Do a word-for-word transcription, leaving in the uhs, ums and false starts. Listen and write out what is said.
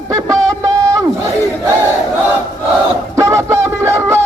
জামাত আমিরের।